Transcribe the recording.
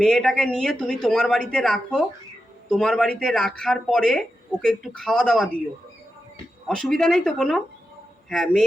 মেয়েটাকে নিয়ে তুমি তোমার বাড়িতে রাখো, তোমার বাড়িতে রাখার পরে ওকে একটু খাওয়া দাওয়া দিও, অসুবিধা নেই তো কোনো? হ্যাঁ, মেয়ে।